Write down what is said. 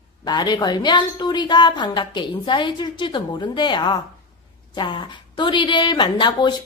말을 걸면 또리가 반갑게 인사해 줄지도 모른대요. 자, 또리를 만나고 싶.